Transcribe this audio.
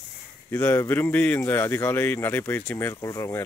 இதை விரும்பி இந்த அதிகாலை நடைப்பயிற்சி மேற்கொள்கிறவங்க.